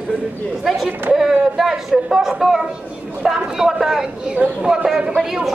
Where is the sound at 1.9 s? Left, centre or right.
Centre.